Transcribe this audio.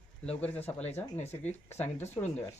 लवकरच या सापाला याच्या नैसर्गिक सानिध्यात सोडून देऊयात.